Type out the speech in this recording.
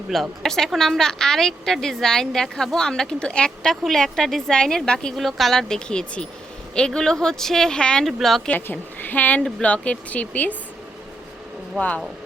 Block. এখন আমরা আরেকটা ডিজাইন দেখাবো। আমরা কিন্তু একটা খুলে একটা ডিজাইনের বাকিগুলো কালার দেখিয়েছি। এগুলো হচ্ছে হ্যান্ড ব্লকে, দেখেন হ্যান্ড ব্লকের three piece. Wow.